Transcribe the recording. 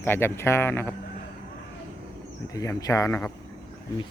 ากาศยามเช้านะครับ ที่ยามเช้านะครับ มี